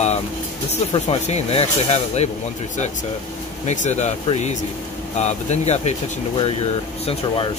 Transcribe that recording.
This is the first one I've seen. They actually have it labeled 1 through 6, so it makes it pretty easy. But then you got to pay attention to where your sensor wires